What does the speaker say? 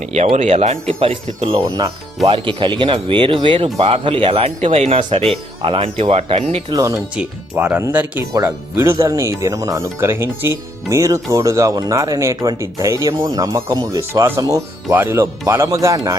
ఎవరు ఎలాంటి పరిస్థితుల్లో ఉన్నా, వారికి కలిగిన వేరు వేరు బాధలు ఎలాంటివైనా సరే, అలాంటి వాటన్నిటిలో నుంచి వారందరికీ కూడా విడుదలని ఈ దినమును అనుగ్రహించి, మీరు తోడుగా ఉన్నారనేటువంటి ధైర్యము, నమ్మకము, విశ్వాసము వారిలో బలముగా.